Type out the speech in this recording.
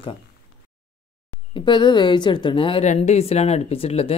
ഇപ്പോൾ ഇത് വേവിച്ചെടുത്തിട്ടുണ്ട്. 2 വിസിലാണ് അടുപ്പിച്ചിട്ടുള്ളത്.